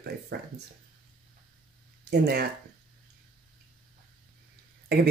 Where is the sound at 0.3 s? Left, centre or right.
Right.